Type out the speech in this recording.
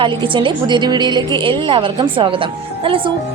കിച്ചന്റെ പുതിയൊരു വീഡിയോയിലേക്ക് എല്ലാവർക്കും സ്വാഗതം. നല്ല സൂപ്പർ.